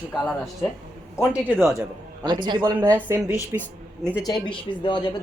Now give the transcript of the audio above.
Colour আসছে, quantity দেওয়া যাবে। অনেকে যদি বলেন ভাইয়া সেম 20 পিস নিতে চাই, 20 পিস দেওয়া যাবে।